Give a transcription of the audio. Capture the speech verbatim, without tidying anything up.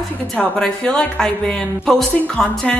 If you could tell, but I feel like I've been posting content.